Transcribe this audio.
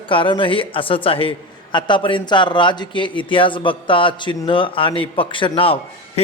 कारणही असंच आहे. आतापर्यंतचा राजकीय इतिहास बघता चिन्ह आणि पक्ष नाव हे.